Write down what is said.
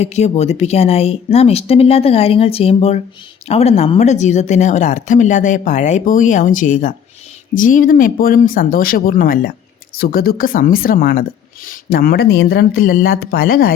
ആരെയൊക്കെയോ ബോധിപ്പിക്കാനായി നാം ഇഷ്ടമില്ലാത്ത കാര്യങ്ങൾ ചെയ്യുമ്പോൾ അവിടെ നമ്മുടെ ജീവിതത്തിന് ഒരർത്ഥമില്ലാതെ പാഴായി പോവുകയാവും ചെയ്യുക. ജീവിതം എപ്പോഴും സന്തോഷപൂർണ്ണമല്ല, സുഖദുഃഖ സമ്മിശ്രമാണത്. നമ്മുടെ നിയന്ത്രണത്തിലല്ലാത്ത പല